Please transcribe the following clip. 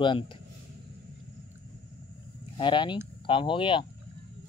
तुरंत। है रानी, काम हो गया?